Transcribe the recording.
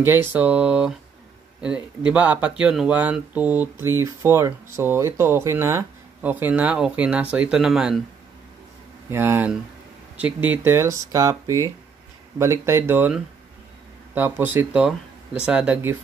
Guys, so 'di ba apat 'yun? 1 2 3 4. So ito okay na, okay na, okay na. So ito naman. Yan. Check details, copy. Balik tayo doon. Tapos ito, Lazada gift.